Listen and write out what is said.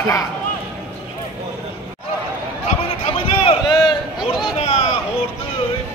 थाबैनो थाबैनो हरदोना हरदो।